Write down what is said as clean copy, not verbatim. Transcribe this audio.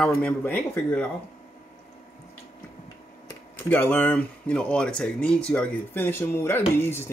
I remember, but I ain't gonna figure it out. You gotta learn, you know, all the techniques. You gotta get a finishing move. That'd be the easiest thing.